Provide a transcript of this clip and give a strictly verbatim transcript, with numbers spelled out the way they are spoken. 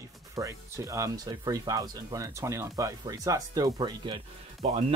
Three, two, um, so three thousand, running at twenty-nine thirty-three. So that's still pretty good. But I'm